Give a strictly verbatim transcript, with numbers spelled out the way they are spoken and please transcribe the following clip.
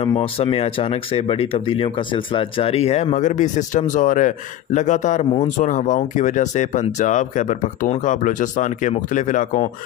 मौसम में अचानक से बड़ी तब्दीलियों का सिलसिला जारी है। मगरबी सिस्टम्स और लगातार मानसून हवाओं की वजह से पंजाब, खैबर पख्तूनख्वा, बलूचिस्तान के मुख्तलिफ इलाकों।